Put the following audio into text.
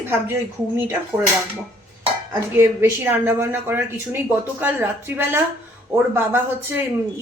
ভাবছি ওই ঘুগনিটা করে রাখবো। আজকে বেশি রান্না বান্না করার কিছু নেই। গতকাল রাত্রিবেলা ওর বাবা হচ্ছে।